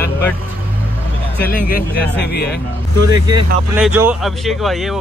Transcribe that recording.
But चलेंगे जैसे भी है। तो देखिए अपने जो अभिषेक भाई है वो।